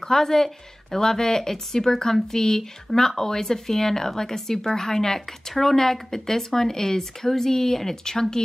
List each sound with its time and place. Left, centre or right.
0.0 s speech: centre